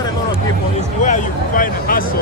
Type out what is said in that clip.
A lot of people is where you find hustle.